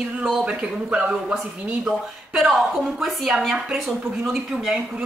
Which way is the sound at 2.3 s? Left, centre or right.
Centre.